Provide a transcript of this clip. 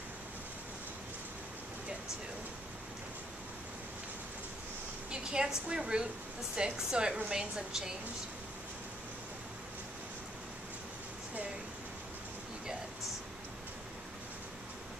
You get 2. You can't square root the 6, so it remains unchanged. So you get.